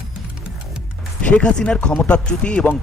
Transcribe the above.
শেখ হাসিনার ক্ষমতাচ্যুতি এবং